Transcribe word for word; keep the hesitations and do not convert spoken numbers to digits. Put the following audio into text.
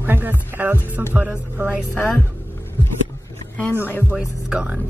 We're gonna go to Seattle, take some photos of Elisa. And my voice is gone.